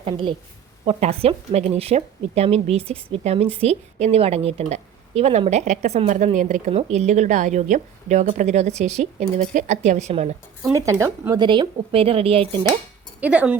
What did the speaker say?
കണ്ടില്ലേ? Potassium, magnesium, vitamin B6, vitamin C എന്നിവ അടങ്ങിയിട്ടുണ്ട്. ഇവ നമ്മുടെ രക്തസമ്മർദ്ദം നിയന്ത്രിക്കുന്നു. എല്ലുകളുടെ ആരോഗ്യം, രോഗപ്രതിരോധ ശേഷി എന്നിവയ്ക്ക് അത്യാവശ്യമാണ്. ഉണ്ണിത്തണ്ടും മുതിരയും ഉപ്പേരി റെഡിയായിട്ടുണ്ട്. ഇത്.